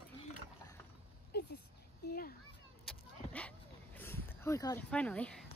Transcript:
Is this love? Oh my god, finally.